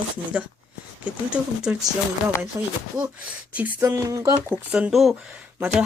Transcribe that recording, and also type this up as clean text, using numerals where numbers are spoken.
이렇게 꿈틀꿈틀 지렁이가 완성이 됐고, 직선과 곡선도 마저.